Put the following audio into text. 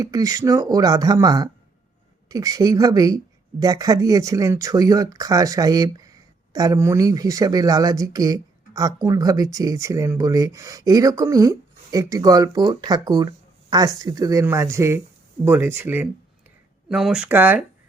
কৃষ্ণ ও রাধামা ঠিক সেইভাবেই দেখা দিয়েছিলেন সৈয়দ খাঁ সাহেব তার মনিব হিসাবে লালাজিকে আকুলভাবে চেয়েছিলেন বলে। এইরকমই একটি গল্প ঠাকুর আশ্রিতদের মাঝে বলেছিলেন। নমস্কার।